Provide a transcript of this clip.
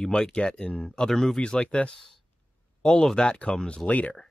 You might get in other movies like this. All of that comes later.